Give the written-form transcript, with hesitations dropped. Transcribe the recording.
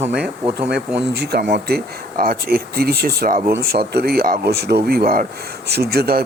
প্রথমে পঞ্জিকা মতে আজ 31শে শ্রাবণ 17ই আগস্ট রবিবার, সূর্যোদয়।